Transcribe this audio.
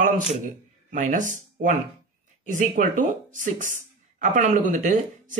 Columns இருக்கு. Minus 1 is equal to 6. அப்போ நம்மளுக்கு வந்துட்டு.